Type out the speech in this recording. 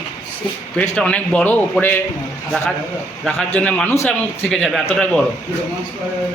স্পেসটা অনেক বড়, ওপরে রাখার জন্য মানুষ এবং থেকে যাবে, এতটাই বড়।